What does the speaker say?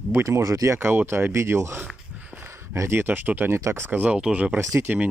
Быть может, я кого-то обидел, где-то что-то не так сказал, тоже простите меня.